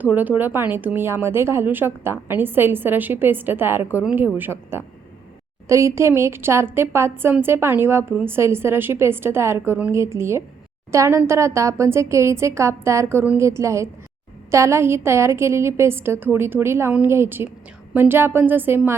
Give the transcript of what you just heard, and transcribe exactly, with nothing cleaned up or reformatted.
थोडं थोडं पाणी तुम्ही यामध्ये घालू शकता आणि सैलसर अशी पेस्ट तयार करून घेऊ शकता. तर इथे मी एक चार ते पाच चमचे पाणी वापरून सैलसर अशी पेस्ट तयार करून घेतली आहे. त्यानंतर आता आपण जे केळीचे काप तयार करून घेतले आहेत त्यालाही तयार केलेली पेस्ट थोडी थोडी लावून घ्यायची. म्हणजे आपण जसे मा.